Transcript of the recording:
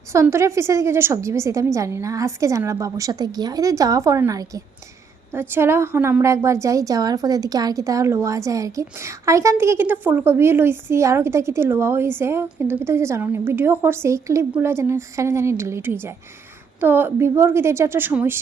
সন্তরের পিছের দিকে যে সবজি বেশি এটা আমি জানি না, আজকে জানলাম বাবুর সাথে গিয়া, এদের যাওয়া পড়ে না আর কি। তো চলো এখন আমরা একবার যাই, যাওয়ার পরে এদিকে আর কি তা লোয়া যায় আর কি। আর এখান থেকে কিন্তু ফুলকপি লইছি, আরও কিতা কিতি লোয়া হয়েছে, কিন্তু কিতা হয়েছে জানো নি, ভিডিও করছে এই ক্লিপগুলো যেন এখানে জানি ডিলিট হয়ে যায়। তো ভিভোর কিন্তু এটা একটা সমস্যা।